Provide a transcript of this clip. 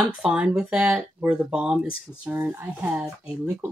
I'm fine with that where the balm is concerned. I have a liquid